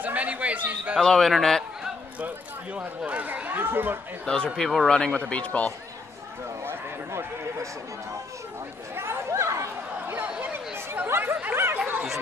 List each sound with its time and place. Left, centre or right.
0.0 s a man's voice: right
1.0 s a man's voice: centre
2.1 s a sound: right
3.1 s speech: right
4.6 s a man's voice: centre; by 5.7 s left
6.6 s a sound: right
8.9 s speech: right
9.3 s chatter: right
11.1 s speech: right
11.7 s chatter: right